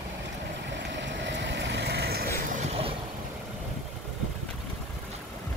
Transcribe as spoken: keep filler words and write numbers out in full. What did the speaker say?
(no speech)